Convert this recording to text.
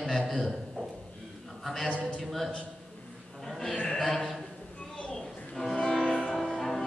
Back up. I'm asking too much. Thank you.